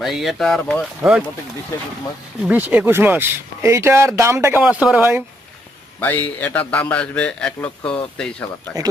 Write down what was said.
ভাই এটার বয়স 20-21 মাস। 20-21 মাস। এইটার দামটা কেমন আসতে পারে ভাই? ভাই এটার দাম আসবে 1,23,000 টাকা।